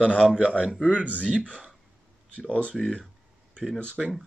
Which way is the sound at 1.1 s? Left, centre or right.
Right.